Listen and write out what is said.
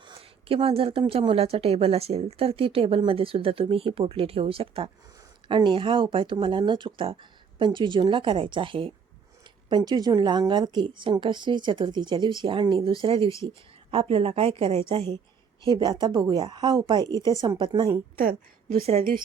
किंवा जर तुमच्या मुलाचा टेबल असेल तर ती टेबलमध्ये सुद्धा तुम्ही ही पोटली ठेवू शकता. आणि हा उपाय तुम्हाला न चुकता 25 जूनला करायचा आहे. 25 जूनला अंगारकी संकष्टी चतुर्थीच्या दिवशी आणि दुसऱ्या दिवशी आपल्याला काय करायचं आहे हे आता बघूया. हा उपाय इथे संपत नाही, तर दुसऱ्या दिवशी.